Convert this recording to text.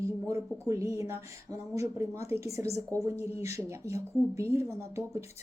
їй море по коліна, вона може приймати якісь ризиковані рішення. Яку біль вона топить в